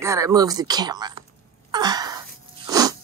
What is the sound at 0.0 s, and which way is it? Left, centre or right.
Speech, centre.